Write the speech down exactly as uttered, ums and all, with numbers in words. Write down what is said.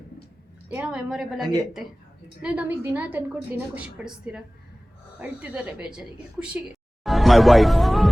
ಏನೋ ಮೆಮೊರೇಬಲ್ ಆಗಿರುತ್ತೆ. ನೀವು ನಮಗೆ ದಿನ ತಂದ್ಕೊಟ್ಟು ದಿನ ಖುಷಿ ಪಡಿಸ್ತೀರಾ. ಅಳ್ತಿದ್ದಾರೆ ಬೇಜಾರಿಗೆ, ಖುಷಿಗೆ. My wife.